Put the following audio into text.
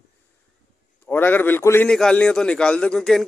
और अगर बिल्कुल ही निकालनी है तो निकाल दो, क्योंकि।